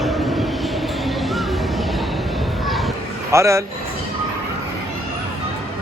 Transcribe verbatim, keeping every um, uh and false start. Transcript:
Arel.